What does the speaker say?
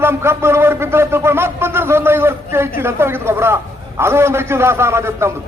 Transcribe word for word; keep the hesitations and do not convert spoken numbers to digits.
ನಮ್ ಕಬ್ಬು ಇಳುವರಿ ಬಿದ್ದರೆ ತಿಳ್ಕೊಂಡು ಮತ್ತೆ ಬಂದ್ರೆ ಒಂದು ಐದು ವರ್ಷ ಹೆಚ್ಚಿಲ್ಲ ಅಂತ ಹೋಗಿದ್ ಗೊಬ್ಬರ. ಅದು ಒಂದು ಹೆಚ್ಚು ಲಾಸ ಆಗತ್ತೈತೆ ನಮ್ದು.